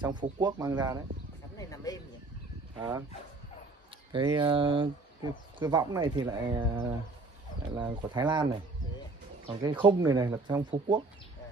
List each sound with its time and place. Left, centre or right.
0.0 s speech: centre
1.6 s a sound: centre
4.1 s speech: centre
9.5 s speech: centre